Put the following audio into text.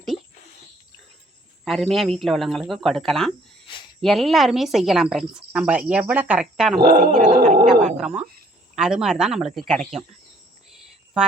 அருமையாக வீட்டில் உள்ளவங்களுக்கு கொடுக்கலாம். எல்லாருமே செய்யலாம் ஃப்ரெண்ட்ஸ். நம்ம எவ்வளோ கரெக்டாக நம்ம செய்கிறத கரெக்டாக பார்க்குறோமோ அது மாதிரி தான் நம்மளுக்கு கிடைக்கும்.